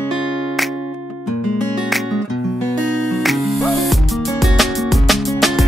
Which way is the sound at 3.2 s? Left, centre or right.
Centre.